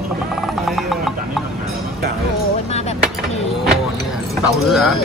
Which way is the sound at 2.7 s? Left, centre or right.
Centre.